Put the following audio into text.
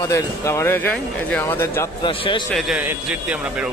আমাদের কভার হয়ে যায়। এই যে আমাদের যাত্রা শেষ, এই যে এক্সিট দিয়ে আমরা বেরোবো।